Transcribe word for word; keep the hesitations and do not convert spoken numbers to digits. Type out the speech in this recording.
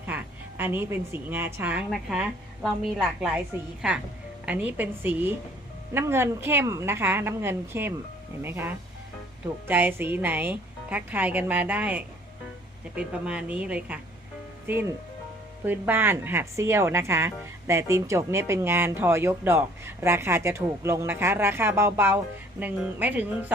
ค่ะ อันนี้เป็นสีงาช้างนะคะ เรามีหลากหลายสีค่ะ อันนี้เป็นสี น้ำเงินเข้มนะคะ น้ำเงินเข้มเห็นไหมคะ ถูกใจสีไหนทักทายกันมาได้ จะเป็นประมาณนี้เลยค่ะ สิ้น พื้นบ้านหาดเสี้ยวนะคะ แต่ตีนจกเนี่ยเป็นงานทอยกดอก ราคาจะถูกลงนะคะ ราคาเบาๆหนึ่งไม่ถึง